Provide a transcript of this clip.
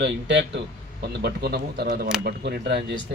Intact కొంత పట్టుకున్నాము. తర్వాత వాళ్ళని పట్టుకొని ఇంటరాక్ట్ చేస్తే.